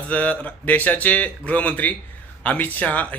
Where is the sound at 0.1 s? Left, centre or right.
Left.